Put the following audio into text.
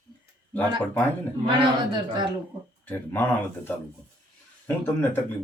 રાજકોટ પાસે ને? માણાવદર તાલુકો. ઠેઠ માણાવદર તાલુકો. હું તમને તકલીફ?